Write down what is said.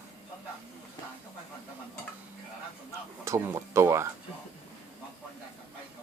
ทุ่มหมดตัว